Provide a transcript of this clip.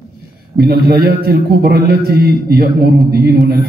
من الغايات الكبرى التي يأمر ديننا.